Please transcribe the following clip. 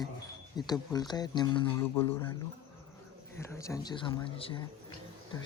इथं बोलता येत नाही म्हणून हळू बोलू राहिलो. हे राजांचे समाधीचे आहे.